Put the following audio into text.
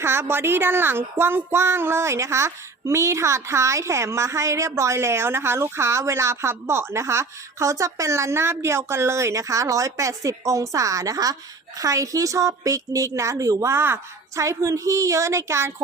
คะ body ด้านหลังกว้างๆเลยนะคะ มีถาดท้ายแถมมาให้เรียบร้อยแล้วนะคะ ลูกค้าเวลาพับเบาะนะคะ เขาจะเป็นระนาบเดียวกันเลยนะคะ 180 องศานะคะ ใครที่ชอบปิกนิกนะ หรือว่าใช้พื้นที่เยอะในการ